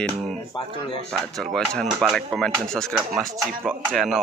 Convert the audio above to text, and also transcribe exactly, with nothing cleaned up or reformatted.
Pacul ya. Pacul. Pokoknya jangan lupa like, comment, dan subscribe Mas Ciplok Channel.